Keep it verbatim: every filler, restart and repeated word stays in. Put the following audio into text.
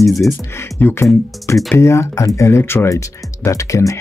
Diseases, you can prepare an electrolyte that can.